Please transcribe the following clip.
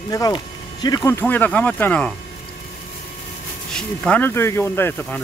내가 실리콘 통에다 감았잖아. 바늘도 여기 온다 했어, 바늘.